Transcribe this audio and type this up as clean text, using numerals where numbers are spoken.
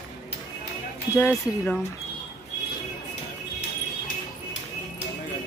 Jai Shri Ram.